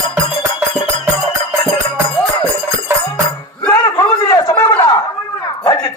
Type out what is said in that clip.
నేను కొలువు తీరే సమయమున.